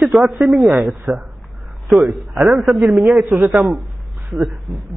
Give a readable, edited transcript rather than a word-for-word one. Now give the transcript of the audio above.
Ситуация меняется. То есть она на самом деле меняется уже там.